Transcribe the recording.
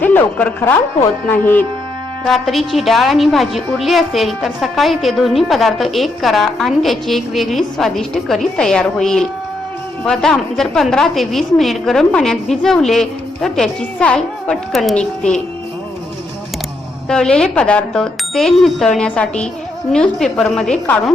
ते लवकर खराब होत नाहीत. रात्रीची डाळ आणि भाजी उरली असेल तर सकाळी ते दोन्ही पदार्थ एक करा आणि त्याची एक वेगळी स्वादिष्ट करी तयार होईल. बदाम जर 15 ते 20 मिनिट गरम पाण्यात भिजवले तर त्याची साल पटकन निघते. तळलेले पदार्थ तेल नितळण्यासाठी न्यूजपेपरमध्ये काढून.